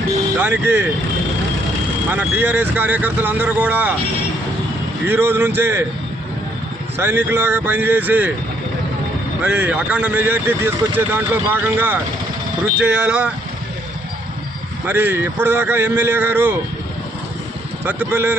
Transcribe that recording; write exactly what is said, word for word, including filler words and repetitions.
దానికి మన టీఆర్ఎస్ కార్యకర్తలు అందరూ కూడా ఈ రోజు నుంచే సైనికులాగా పనిచేసి మరి అఖండ మెజార్టీ తీసుకొచ్చే దాంట్లో భాగంగా కృషి చేయాలా. మరి ఇప్పటిదాకా ఎమ్మెల్యే గారు సత్తుపల్లి.